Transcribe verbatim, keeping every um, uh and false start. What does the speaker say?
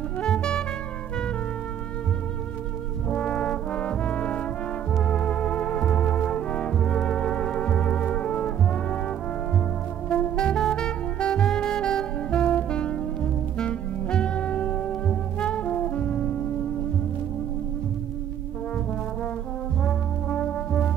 (no speech)